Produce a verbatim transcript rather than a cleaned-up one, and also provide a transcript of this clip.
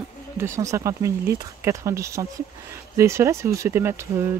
deux cent cinquante millilitres, quatre-vingt-douze centimes. Vous avez cela si vous souhaitez mettre, euh,